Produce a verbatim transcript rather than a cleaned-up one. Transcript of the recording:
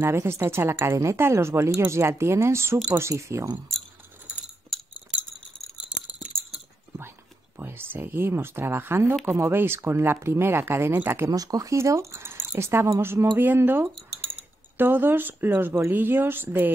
Una vez está hecha la cadeneta, los bolillos ya tienen su posición. Bueno, pues seguimos trabajando. Como veis, con la primera cadeneta que hemos cogido, estábamos moviendo todos los bolillos de